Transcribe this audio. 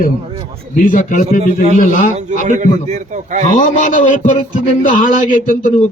ಬೀಜ ಕಳಪೆ ಬೀಜ ಇಲ್ಲಲ್ಲ, ಬಿಟ್ಬಿಡು. ಹವಾಮಾನ ವೈಪರೀತ್ಯದಿಂದ ಹಾಳಾಗೈತೆ ಅಂತ ನೀವು.